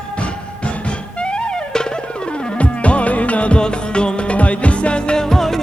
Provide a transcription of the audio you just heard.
Oyna dostum, haydi sen de.